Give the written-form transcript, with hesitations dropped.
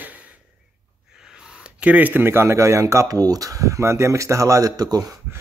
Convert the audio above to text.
Kiristin, mikä on näköjään kaput. Mä en tiedä, miksi tähän on laitettu, kun